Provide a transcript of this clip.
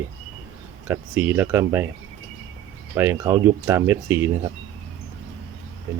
กัดสีแล้วก็ใบ ของเขายุบตามเม็ดสีนะครับ เป็น